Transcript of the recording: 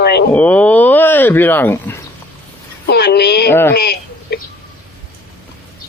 โอ้ย พี่น้อง งวดนี้ เออ แม่